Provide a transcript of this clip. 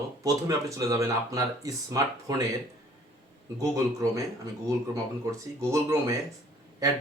প্রথমে আপনি চলে যাবেন আপনার স্মার্টফোনের গুগল ক্রোমে। আমি Google Chrome open করছি। গুগল ক্রোমে।